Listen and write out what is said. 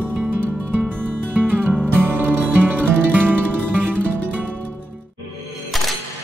(no speech)